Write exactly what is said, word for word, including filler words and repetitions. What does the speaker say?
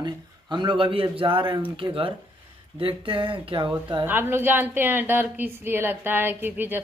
हम लोग अभी अब जा रहे हैं उनके घर, देखते हैं क्या होता है। आप लोग जानते हैं डर किस लिए लगता है, क्योंकि जब।